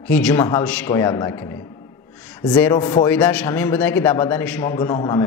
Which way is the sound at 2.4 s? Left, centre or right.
Centre.